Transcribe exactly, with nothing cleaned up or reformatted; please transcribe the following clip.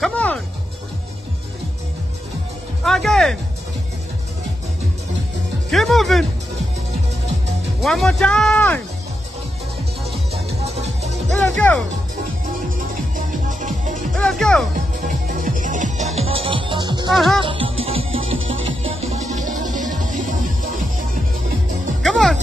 Come on. Again. Keep moving. One more time. Let's go. Let's go. Uh-huh. Come on.